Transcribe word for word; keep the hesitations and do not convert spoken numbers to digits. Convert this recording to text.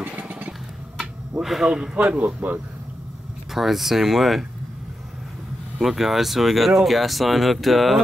What the hell does the pipe look like? Probably the same way. Look guys, so we got you know, the gas line hooked up.